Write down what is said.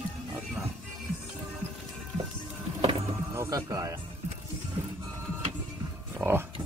Одна. Но какая? О.